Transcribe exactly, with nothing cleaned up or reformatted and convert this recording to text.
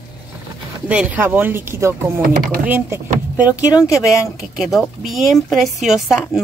del jabón líquido común y corriente. Pero quiero que vean que quedó bien preciosa.